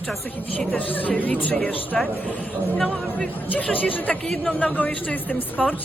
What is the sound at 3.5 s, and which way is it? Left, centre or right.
Speech, left.